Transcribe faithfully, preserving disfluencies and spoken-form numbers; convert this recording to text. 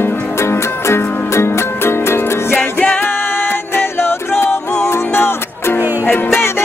Y allá en el otro mundo, el pez.